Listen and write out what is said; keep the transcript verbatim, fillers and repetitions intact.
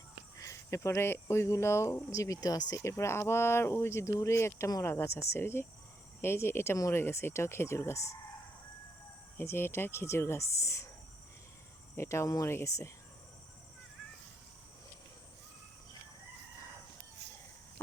এরপরে ওইগুলোও জীবিত আছে। এরপরে আবার ওই যে দূরে একটা মরা গাছ আছে, ওই যে এই যে এটা মরে গেছে, এটাও খেজুর গাছ। এই যে এটা খেজুর গাছ, এটাও মরে গেছে।